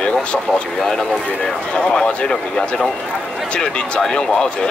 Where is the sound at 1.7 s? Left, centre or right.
Centre.